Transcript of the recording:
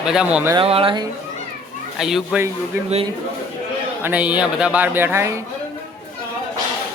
બધા મોમેરાવાળા છે. આ યુગભાઈ, યોગીનભાઈ અને અહીંયા બધા બહાર બેઠા છે.